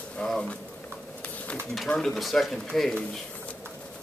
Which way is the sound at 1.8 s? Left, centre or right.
Centre.